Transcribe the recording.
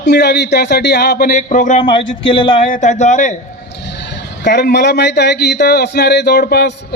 मिळावी त्यासाठी हा आपण एक प्रोग्राम आयोजित केलेला आहे. त्याद्वारे, कारण मला माहीत आहे की इथं असणारे जवळपास